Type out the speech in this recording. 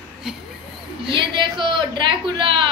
ये देखो ड्रैकुला।